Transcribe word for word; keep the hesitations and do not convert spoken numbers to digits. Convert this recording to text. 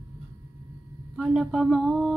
Bola pa more.